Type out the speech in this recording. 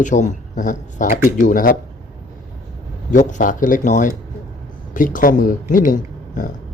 ชมนะฮะฝาปิดอยู่นะครับ ยกฝาขึ้นเล็กน้อย พลิกข้อมือนิดนึง